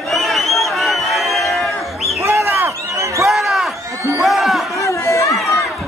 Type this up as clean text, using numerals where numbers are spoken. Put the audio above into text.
¡Fuera! ¡Fuera! ¡Fuera!